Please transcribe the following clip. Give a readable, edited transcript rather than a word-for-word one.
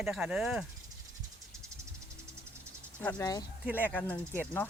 เด้อค่ะเด้อ แบบไหน ที่แรกกัน17เนาะ